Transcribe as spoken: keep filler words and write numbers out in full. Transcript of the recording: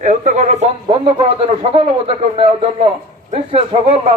এই হত্যাকাণ্ড বন্ধ করার জন্য সকল পদক্ষেপ নেওয়ার জন্য বিশ্বের সকল।